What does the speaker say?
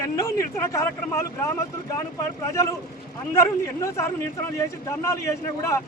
ఎన్నో నిరసన కార్యక్రమాలు గ్రామస్తులు, గానుగపాడు ప్రజలు అందరూ ఎన్నోసార్లు నిరసనలు చేసి ధర్నాలు చేసినా కూడా.